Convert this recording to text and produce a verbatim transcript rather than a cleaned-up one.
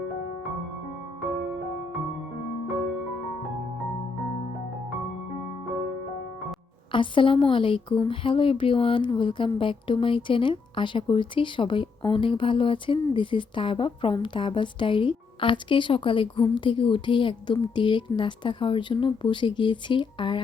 আসসালামু আলাইকুম, hello everyone, welcome back to my channel. আশা করছি সবাই অনেক ভালো আছেন। This is Taiba from Taiba's Diary. আজকে সকালে ঘুম থেকে উঠেই একদম ডিরেক্ট নাস্তা খাওয়ার জন্য বসে গিয়েছি। আর